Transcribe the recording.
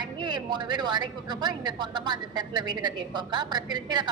வாங்கி 3 வீடு வாடகைக்கு விட்டுருக்கோம். இங்க சொந்தமா 5 சென்ட்ல வீடு கட்டியிருக்கோம்க்கா. அப்புறம் திருச்சியில.